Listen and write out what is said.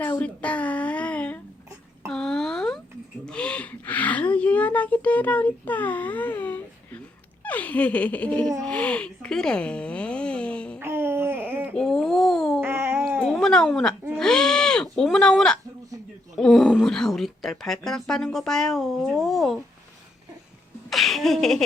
우리 딸. 어? 아우, 유연하기도 해라, 우리 딸. 그래. 오, 어머나, 어머나. 어머나, 어머나. 어머나, 우리 딸 발가락 빠는 거 봐요.